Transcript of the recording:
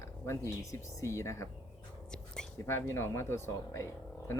วันที่14นะครับ สิพาพี่น้องมาทดสอบไปถน